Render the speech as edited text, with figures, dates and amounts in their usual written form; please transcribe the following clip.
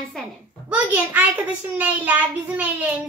Senem. Bugün arkadaşım Leyla bizim ellerimizi